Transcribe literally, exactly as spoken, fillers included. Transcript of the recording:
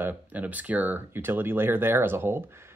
an obscure utility layer there as a hold.